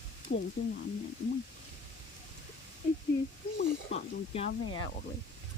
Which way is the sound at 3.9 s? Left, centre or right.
Centre.